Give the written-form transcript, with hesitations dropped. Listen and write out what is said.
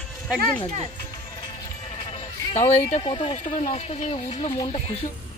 একদিন লাগবে। তাও এইটা কত কষ্ট করে নাচটা যে উঠলো, মনটা খুশি।